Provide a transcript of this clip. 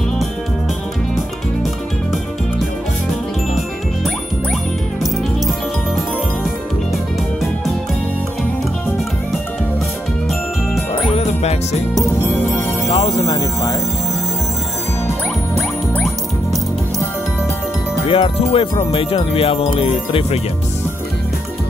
Alright, we got the Banksy. 1095. We are two away from major and we have only 3 free games.